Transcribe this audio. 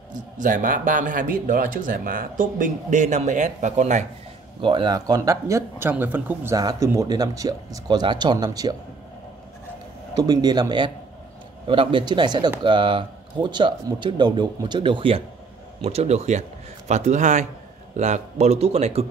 Giải mã 32 bit, đó là chiếc giải mã Topping D50S, và con này gọi là con đắt nhất trong cái phân khúc giá từ 1 đến 5 triệu, có giá tròn 5 triệu. Topping D50S. Và đặc biệt chiếc này sẽ được hỗ trợ một chiếc điều khiển. Và thứ hai là Bluetooth con này cực.